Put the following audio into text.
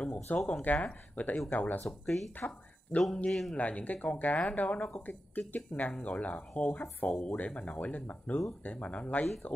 Một số con cá người ta yêu cầu là sục ký thấp. Đương nhiên là những cái con cá đó nó có cái chức năng gọi là hô hấp phụ để mà nổi lên mặt nước, để mà nó lấy cái.